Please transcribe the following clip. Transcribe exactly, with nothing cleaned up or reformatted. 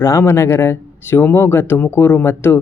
ರಾಮನಗರ, ಶಿವಮೊಗ್ಗ, ತುಮಕೂರು ಮತ್ತು.